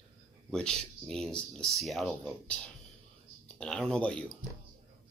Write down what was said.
Which means the Seattle vote. And I don't know about you.